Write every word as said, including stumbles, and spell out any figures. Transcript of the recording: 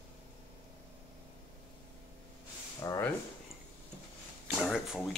All right. All right, before we